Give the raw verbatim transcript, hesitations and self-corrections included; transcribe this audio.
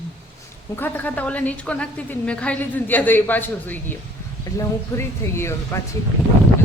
હું ખાતા ખાતા ઓલા નીચકો નાખતી હતી ને મેં ખાઈ લીધું ને ત્યાં તો એ પાછો સૂઈ ગયો, એટલે હું ફ્રી થઈ ગઈ હવે પાછી.